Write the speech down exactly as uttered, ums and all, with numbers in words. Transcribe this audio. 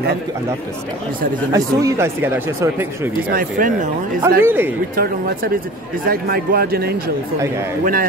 I love, I love Gustave. Gustave is amazing. I saw you guys together. Actually, I saw a picture of you guys together. He's my friend now. It's Oh, really? like We talk on WhatsApp. It's, it's like my guardian angel for Okay. me. When I